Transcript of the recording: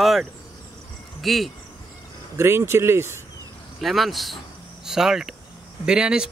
Curd, ghee, green chillies, lemons, salt, biryani.